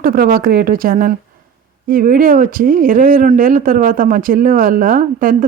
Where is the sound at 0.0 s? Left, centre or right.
Right.